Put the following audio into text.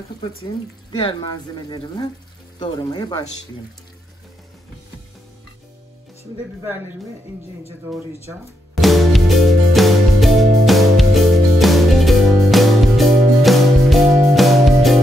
Kapatayım. Diğer malzemelerimi doğramaya başlayayım. Şimdi biberlerimi ince ince doğrayacağım.